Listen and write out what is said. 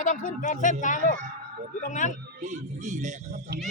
ต้องขึ้นเกินเส้นกลางลูกอยู่ตรงนั้น ยี่แหลกนะครับตอนนี้